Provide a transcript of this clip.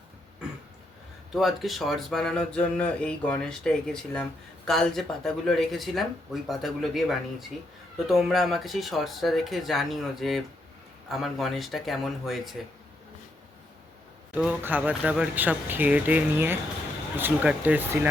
তো আজকে শর্টস বানানোর জন্য এই গণেশটা এঁকেছিলাম। কাল যে পাতাগুলো রেখেছিলাম ওই পাতাগুলো দিয়ে বানিয়েছি। তো তোমরা আমাকে সেই শর্টসটা দেখে জানিও যে আমার গণেশটা কেমন হয়েছে। তো খাবার দাবার সব খেয়ে টেয়ে নিয়ে চুল কাটতে এসেছিলাম।